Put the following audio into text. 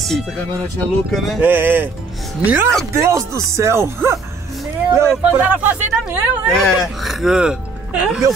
Essa caminhonete é louca, né? É. Meu Deus do céu! Meu, é pra andar na fazenda mesmo, né? É. Meu.